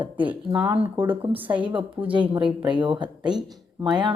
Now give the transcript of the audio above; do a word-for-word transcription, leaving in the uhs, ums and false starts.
நான் கொடுக்கும் சைவ பூஜை முறை பிரயோகத்தை மயான.